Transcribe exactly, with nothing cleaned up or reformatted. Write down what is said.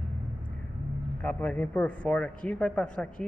O cabo vai vir por fora aqui, vai passar aqui.